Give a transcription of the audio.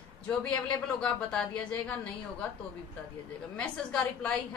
जो भी अवेलेबल होगा बता दिया जाएगा, नहीं होगा तो भी बता दिया जाएगा। मैसेज का रिप्लाई।